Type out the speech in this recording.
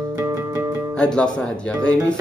هاد la fin هادي ré mi.